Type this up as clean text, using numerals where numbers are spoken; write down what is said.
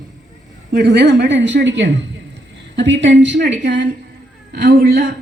വെറുതെ നമ്മൾ ടെൻഷൻ അടിക്കുകയാണ്. അപ്പോൾ ഈ ടെൻഷൻ അടിക്കാൻ ഉള്ള